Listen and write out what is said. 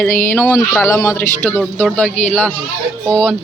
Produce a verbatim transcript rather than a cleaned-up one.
ಏನೋ ಒಂದು ಪ್ರಾಬ್ಲಮ್ ಆದ್ರೆ ಇಷ್ಟು ದೊಡ್ಡ ದೊಡ್ಡದಾಗಿ ಎಲ್ಲ ಓ ಅಂತ.